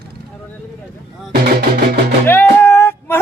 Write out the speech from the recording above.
एक.